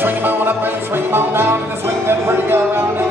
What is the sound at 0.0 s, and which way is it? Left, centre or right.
Music, right.